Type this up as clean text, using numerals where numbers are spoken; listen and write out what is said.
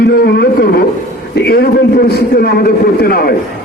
অনুরোধ করবো যে এরকম পরিস্থিতি যেন আমাদের পড়তে না হয়।